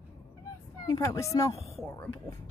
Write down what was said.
You probably smell horrible.